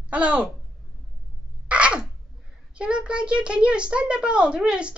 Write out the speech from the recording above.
Hello! Ah! You look like you can use Thunderbolt. Really.